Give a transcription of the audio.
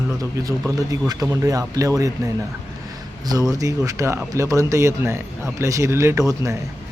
म्हणलो होतो की जोपर्यंत ती गोष्ट मंडळी आपल्यावर येत नाही ना, जोवर ती गोष्ट आपल्यापर्यंत येत नाही, आपल्याशी रिलेट होत नाही.